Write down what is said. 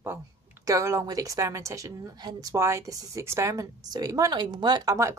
well, go along with experimentation, hence why this is experiment. So it might not even work. I might have